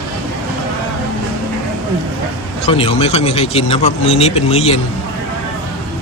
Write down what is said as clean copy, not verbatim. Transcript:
ข้าวเหนียวไม่ค่อยมีใครกินนะเพราะมื้อนี้เป็นมื้อเย็น